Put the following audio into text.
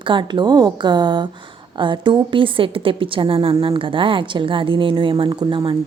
ఫ్లిప్కార్ట్లో ఒక 2 piece set తెప్పించానని అన్నాను కదా. యాక్చువల్గా అది నేను ఏమనుకున్నామంటే